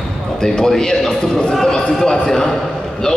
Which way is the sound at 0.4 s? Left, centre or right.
Centre.